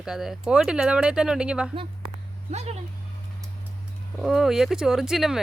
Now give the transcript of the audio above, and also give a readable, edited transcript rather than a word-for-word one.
അതെ പോയിട്ടില്ല, നമ്മുടെ തന്നെ ഉണ്ടെങ്കിൽ വാ. ഓ, ഇയാൾക്ക് ചൊറിച്ചില്ലമ്മേ.